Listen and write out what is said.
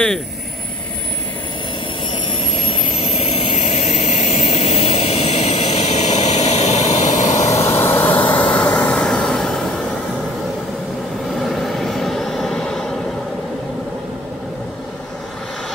(no speech)